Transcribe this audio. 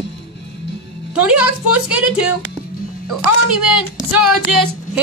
Tony Hawk's Pro Skater 2, Army Man, Sarges,